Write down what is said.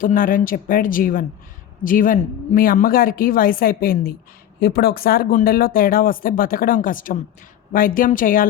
చెప్పాడు జీవన్. జీవన్, మీ అమ్మగారికి వయసు అయిపోయింది. ఇప్పుడు ఒకసారి గుండెల్లో తేడా వస్తే బతకడం కష్టం. వైద్యం చేయాలి.